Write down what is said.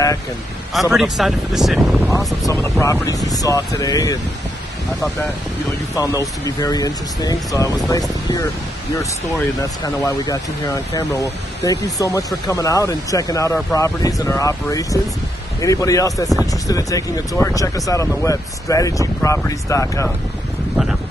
And I'm pretty excited for the city. Awesome. Some of the properties you saw today, and I thought that, you know, you found those to be very interesting. So it was nice to hear your story, and that's kind of why we got you here on camera. Well, thank you so much for coming out and checking out our properties and our operations. Anybody else that's interested in taking a tour, check us out on the web, strategyproperties.com. Bye now.